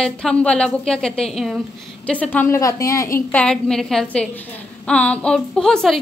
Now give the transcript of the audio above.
Thumb वाला, वो क्या कहते हैं जैसे थंब लगाते हैं, इंक पैड मेरे ख्याल से, हाँ, और बहुत सारी।